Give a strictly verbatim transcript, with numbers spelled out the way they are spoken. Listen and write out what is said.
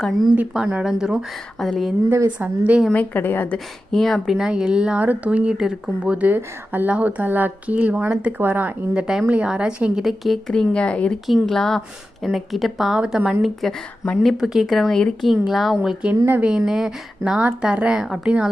கண்டிப்பாக நடந்துடும். அதில் எந்தவித சந்தேகமே கிடையாது. ஏன் அப்படின்னா எல்லாரும் தூங்கிட்டு இருக்கும்போது அல்லாஹு தாலா கீழ் வானத்துக்கு வரான். இந்த டைமில் யாராச்சும் என்கிட்ட கேட்குறீங்க இருக்கீங்களா, எனக்கிட்ட பாவத்தை மன்னிக்க மன்னிப்பு கேட்குறவங்க இருக்கீங்களா, உங்களுக்கு என்ன வேணும் நான் தரேன் அப்படின்னு.